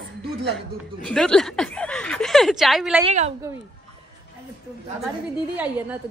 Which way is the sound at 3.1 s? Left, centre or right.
Right.